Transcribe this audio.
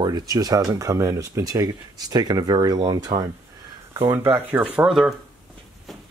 It just hasn't come in. It's taken a very long time. Going back here further,